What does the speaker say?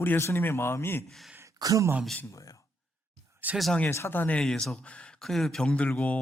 우리 예수님의 마음이 그런 마음이신 거예요. 세상의 사단에 의해서 그 병들고.